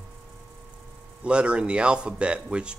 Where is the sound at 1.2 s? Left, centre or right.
Centre.